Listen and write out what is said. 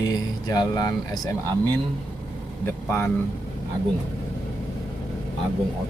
Jalan SM Amin depan Agung. Agung.